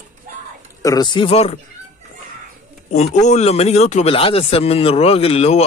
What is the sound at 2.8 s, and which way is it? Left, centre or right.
Speech, left.